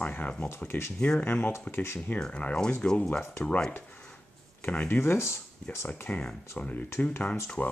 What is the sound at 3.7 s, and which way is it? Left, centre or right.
Speech, left.